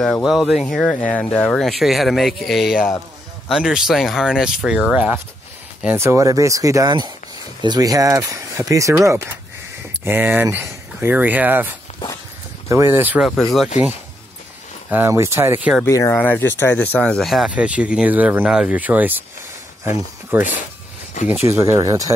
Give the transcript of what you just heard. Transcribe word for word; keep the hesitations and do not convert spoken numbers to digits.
Uh, welding here, and uh, we're going to show you how to make a uh, undersling harness for your raft. And so what I've basically done is we have a piece of rope, and here we have the way this rope is looking. Um, we've tied a carabiner on. I've just tied this on as a half hitch. You can use whatever knot of your choice, and of course you can choose whatever